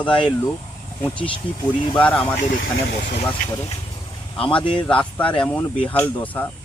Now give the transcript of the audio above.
সম্প্রদায়ের লোক, 25টি পরিবার আমাদের এখানে বসবাস করে। আমাদের রাস্তার এমন বেহাল দশা।